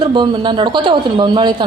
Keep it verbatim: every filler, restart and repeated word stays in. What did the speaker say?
ಬೊಮ್ಮ ನಾನು ನಡ್ಕೋತ ಹೋಗ್ತೀನಿ ಬೊಮ್ಮನಳ್ಳಿ ತನಕ.